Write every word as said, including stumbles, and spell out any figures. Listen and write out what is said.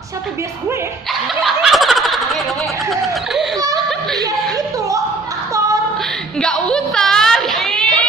Siapa bias gue ya? Bukan, bias itu loh, aktor. Nggak usah.